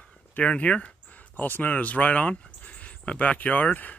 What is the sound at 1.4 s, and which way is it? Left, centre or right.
Speech, left.